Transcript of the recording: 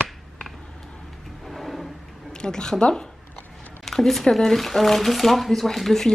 هاد الخضر. خديت كذلك البصله، خديت واحد le.